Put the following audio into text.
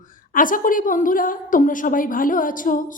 আশা করি বন্ধুরা তোমরা সবাই ভালো আছো।